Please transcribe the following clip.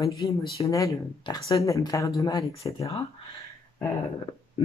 De vue émotionnel, personne n'aime faire de mal, etc.